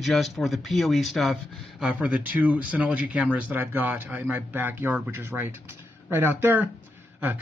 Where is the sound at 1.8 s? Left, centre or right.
Centre.